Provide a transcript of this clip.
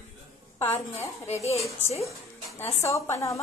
பாருங்க, ரெடி ஆயிடுச்சு. நான் சர்வ் பண்ணாம.